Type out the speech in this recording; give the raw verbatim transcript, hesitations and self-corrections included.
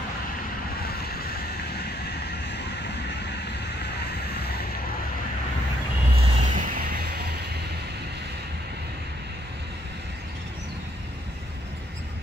(no speech)